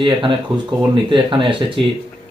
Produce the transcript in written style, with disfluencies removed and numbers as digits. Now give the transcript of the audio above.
এখানে খোঁজ খবর নিতে এখানে এসেছি।